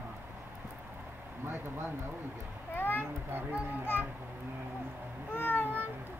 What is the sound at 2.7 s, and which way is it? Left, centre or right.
Speech, left.